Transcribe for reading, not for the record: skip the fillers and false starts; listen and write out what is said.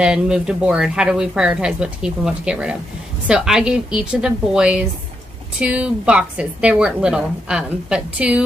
Then move to board. How do we prioritize what to keep and what to get rid of? So I gave each of the boys 2 boxes. They weren't little, but 2.